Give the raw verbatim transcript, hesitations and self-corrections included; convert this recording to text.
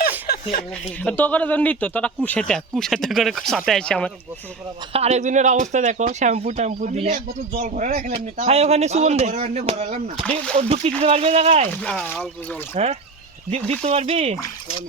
তো করে জন্যই তো তোরা কুশেতে কুশেতে করে সাথে আসে আমার। আরেকজনের অবস্থা দেখো, শ্যাম্পু ট্যাম্পু দিয়ে। এক বোতল জল ভরে রাখলাম নি। ভাই, ওখানে সুমন দে। ভরালাম না। দি- ও ডুবকি দিতে পারবে জায়গায়? না, অল্প জল। হ্যাঁ, দি- দিতে পারবি?